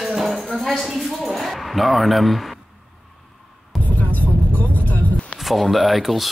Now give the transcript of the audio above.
Want hij is niet vol, hè? Naar Arnhem. Advocaat van de kroongetuigen. Vallende eikels.